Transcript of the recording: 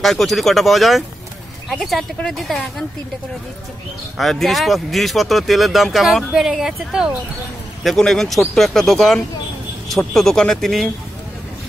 কচুরি কটা পাওয়া যায়? আগে 4টে করে দিতাম, এখন 3টে করে দিচ্ছি। আর জিনিসপত্র তেলের দাম কেমন? বেড়ে গেছে তো। দেখুন, এখন ছোট্ট একটা দোকান, ছোট্ট দোকানে তিনি।